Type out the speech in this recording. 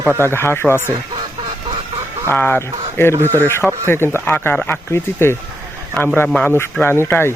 পাতা ঘাসও আছে। আর এর ভিতরে সব থেকে কিন্তু আকার আকৃতিতে আমরা মানুষ প্রাণীটাই।